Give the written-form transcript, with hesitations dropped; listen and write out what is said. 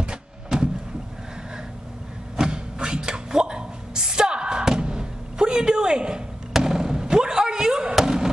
Wait, what? Stop! What are you doing? What are you?